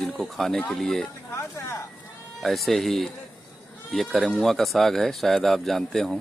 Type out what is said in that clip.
जिनको खाने के लिए ऐसे ही, ये करेमुआ का साग है, शायद आप जानते हो।